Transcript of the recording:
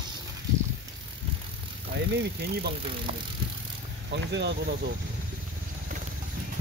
아, MM이 괜히 방생했네. 방생하고 나서.